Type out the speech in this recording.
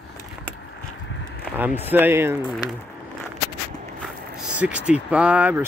I'm saying 65 or